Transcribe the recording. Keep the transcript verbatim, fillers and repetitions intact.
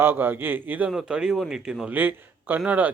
ಹಾಗಾಗಿ ಇದನ್ನು ತಡೆಯುವ ನಿಟ್ಟಿನಲ್ಲಿ ಕನ್ನಡ.